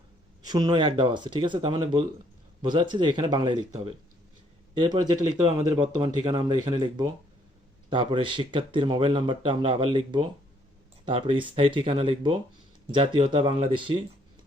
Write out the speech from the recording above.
01 দেওয়া আছে, ঠিক আছে? তার মানে বোঝা যাচ্ছে যে এখানে বাংলায় লিখতে হবে। এরপরে যেটা লিখতে হবে, আমাদের বর্তমান ঠিকানা আমরা এখানে লিখব। তারপরে শিক্ষার্থীর মোবাইল নাম্বারটা আমরা আবার লিখব। তারপরে স্থায়ী ঠিকানা লিখব, জাতীয়তা বাংলাদেশি।